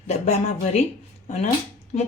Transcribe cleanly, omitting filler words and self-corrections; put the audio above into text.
ડબ્બામાં ભરી અને.